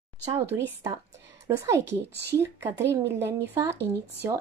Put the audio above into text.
Ciao turista! Lo sai che circa 3 millenni fa iniziò